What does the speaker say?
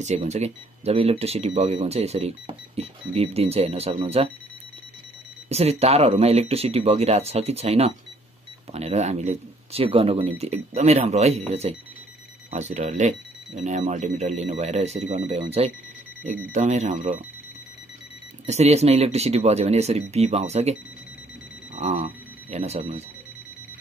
Check हुन्छ कि जब electricity बगेको हुन्छ यसरी बिप दिन्छ, हेर्न सक्नुहुन्छ। यसरी तारहरूमा इलेक्ट्रिसिटी बगिरहेको छ कि छैन भनेर हामीले चेक गर्नको निम्ति एकदमै राम्रो है यो चाहिँ। हजुरहरूले यो नयाँ मल्टिमिटर लिनु भएर यसरी गर्नुभयो भने चाहिँ एकदमै राम्रो। यसरी यसमा इलेक्ट्रिसिटी बज्यो भने यसरी बिप आउँछ कि, हेर्न सक्नुहुन्छ।